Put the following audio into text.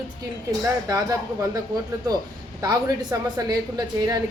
Scheme కింద దాదాపుగా 100 కోట్లతో తాగునీటి సమస్య లేకుండా చేయడానికి.